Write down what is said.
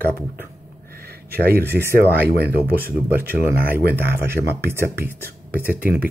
Caputo. Cioè, ieri se stava la Juventus al posto del Barcellona, la Juventus la faceva a pizza a pizza, pezzettino.